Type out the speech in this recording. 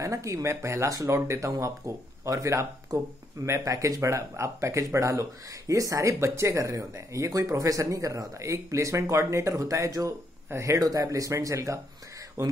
है ना कि मैं पहला स्लॉट देता हूं आपको और फिर आपको मैं पैकेज बढ़ा, आप पैकेज बढ़ा लो, ये सारे बच्चे कर रहे होते हैं, ये कोई प्रोफेसर नहीं कर रहा होता। एक प्लेसमेंट कोऑर्डिनेटर होता है जो हेड होता है प्लेसमेंट सेल का।